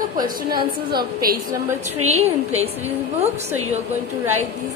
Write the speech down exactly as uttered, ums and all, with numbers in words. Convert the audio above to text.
The question answers of page number three in Play Series book. So you are going to write these.